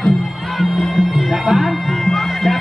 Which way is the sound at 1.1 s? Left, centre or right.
Centre.